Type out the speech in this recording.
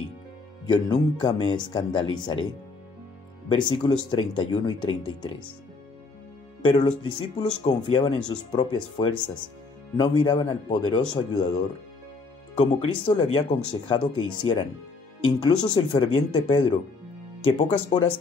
Yo nunca me escandalizaré. Versículos 31 y 33. Pero los discípulos confiaban en sus propias fuerzas, no miraban al poderoso ayudador, como Cristo le había aconsejado que hicieran. Incluso el ferviente Pedro, que pocas horas